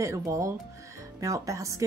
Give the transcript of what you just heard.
A wall mount basket.